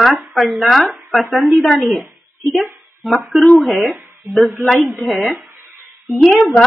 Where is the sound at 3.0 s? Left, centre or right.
Centre.